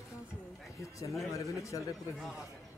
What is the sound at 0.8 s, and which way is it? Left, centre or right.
A man's voice, left.